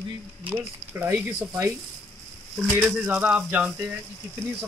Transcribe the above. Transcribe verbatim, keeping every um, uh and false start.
Viewers, कढ़ाई की सफाई तो मेरे से ज़्यादा आप जानते हैं कि कितनी।